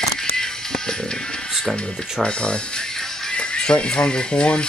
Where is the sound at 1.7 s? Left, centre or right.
Left.